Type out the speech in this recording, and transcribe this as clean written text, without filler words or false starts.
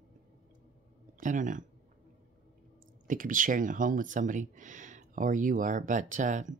I don't know. They could be sharing a home with somebody, or you are, but